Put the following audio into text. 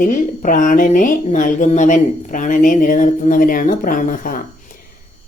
പ്രാണനെ നൽകുന്നവൻ, പ്രാണനെ നിലനിർത്തുന്നവനാണ് പ്രാണഹ.